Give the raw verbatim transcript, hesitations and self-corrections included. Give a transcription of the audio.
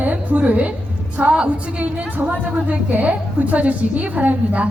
불을 좌우측에 있는 점화자분들께 붙여주시기 바랍니다.